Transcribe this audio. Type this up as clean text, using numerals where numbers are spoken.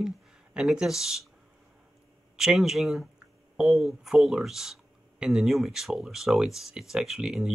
And it is changing all folders in the Numix folder. So it's actually in the